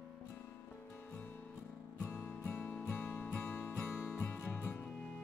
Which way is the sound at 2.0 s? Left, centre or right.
Left.